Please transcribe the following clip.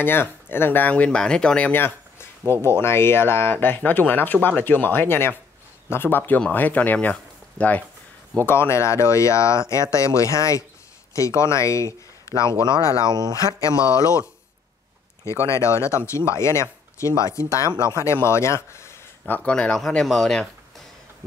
Nha, đang nguyên bản hết cho anh em nha. Một bộ này là đây, nói chung là nắp xúc bắp là chưa mở hết nha anh em. Nắp xúc bắp chưa mở hết cho anh em nha. Đây, một con này là đời ET12. Thì con này lòng của nó là lòng HM luôn. Thì con này đời nó tầm 97 anh em, 97 98, lòng HM nha. Đó, con này lòng HM nè.